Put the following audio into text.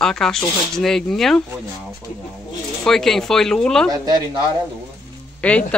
A cachorra de neguinha. Foi não, foi não. Foi quem? Foi Lula? O veterinário é Lula. Eita.